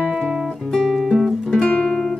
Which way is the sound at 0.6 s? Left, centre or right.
Centre.